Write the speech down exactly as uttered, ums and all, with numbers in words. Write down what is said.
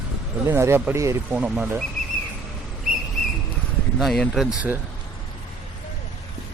வந்து நிறையா படி ஏறி போகணும் மேலே. இதுதான் என்ட்ரன்ஸு.